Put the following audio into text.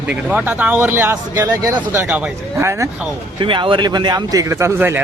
तिकडे. प्लॉट आता आवरले, आज गेल्या गेल्या सुद्धा कापायचे. हा ना? हो. तुम्ही आवरले, पण ते आमच्या इकडे चालू झाले.